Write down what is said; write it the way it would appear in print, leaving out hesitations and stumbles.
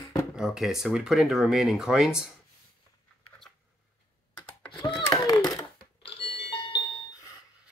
Okay, so we'll put in the remaining coins.